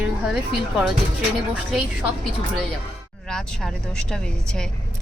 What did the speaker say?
ভাবে ফিল করো যে ট্রেনে বসলেই সব কিছু ভুলে যাও। রাত 10:30 বেজেছে।